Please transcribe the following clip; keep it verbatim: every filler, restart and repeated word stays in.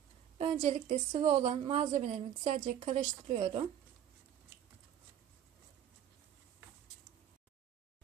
Öncelikle sıvı olan malzemelerimi güzelce karıştırıyorum.